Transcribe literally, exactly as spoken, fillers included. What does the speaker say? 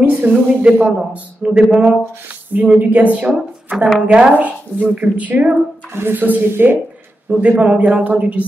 Se nourrit de dépendance. Nous dépendons d'une éducation, d'un langage, d'une culture, d'une société. Nous dépendons bien entendu du